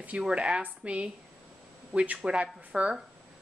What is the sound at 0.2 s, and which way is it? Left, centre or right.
A woman's voice, right.